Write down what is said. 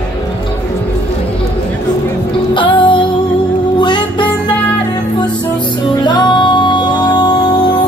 Oh, we've been at it for so, so long.